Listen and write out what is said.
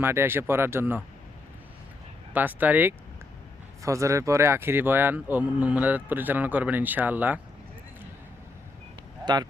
মাঠে এসে পড়ার জন্য। 5 তারিখ ফজরের পরে আখিরি বয়ান ও মুনাজাত পরিচালনা করবেন ইনশাআল্লাহ। তার।